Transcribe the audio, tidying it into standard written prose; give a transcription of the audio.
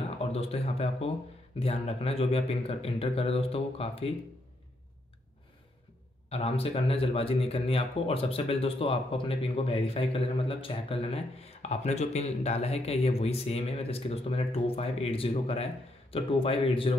और दोस्तों यहाँ पे आपको ध्यान रखना है, जो भी आप पिन इंटर कर रहे हो दोस्तों वो काफ़ी आराम से करना है, जल्दबाजी नहीं करनी है आपको। और सबसे पहले दोस्तों आपको अपने पिन को वेरीफाई कर लेना, मतलब चेक कर लेना है आपने जो पिन डाला है क्या ये वही सेम है। वैसे इसके दोस्तों मैंने 2580 करा है, तो 2580।